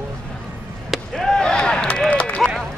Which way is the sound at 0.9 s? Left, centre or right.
Centre.